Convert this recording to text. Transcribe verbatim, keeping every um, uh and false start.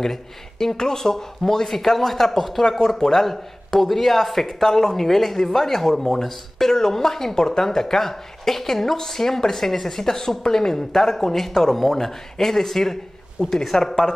Incluso modificar nuestra postura corporal podría afectar los niveles de varias hormonas. Pero lo más importante acá es que no siempre se necesita suplementar con esta hormona, es decir, utilizar parte